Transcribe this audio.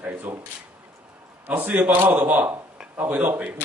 台中。然后4月8号的话，他回到北部。